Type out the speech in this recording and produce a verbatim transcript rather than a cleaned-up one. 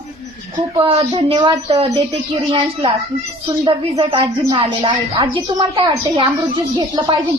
खूप अ, धन्यवाद अ, देते की रियांशला सुंदर रिझल्ट आजींना आलेला आहे. आजी, तुम्हाला काय वाटतं, हे अमृत ज्यूस घेतलं पाहिजे?